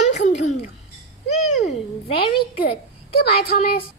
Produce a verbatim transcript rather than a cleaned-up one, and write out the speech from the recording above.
Hmm, very good. Goodbye, Thomas.